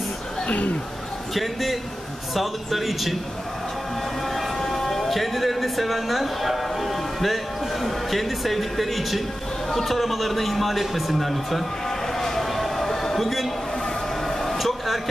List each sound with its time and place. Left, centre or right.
0.5 s speech: left
1.3 s a man's voice: centre
4.6 s a man's voice: centre
12.1 s a sound: centre
14.6 s speech: centre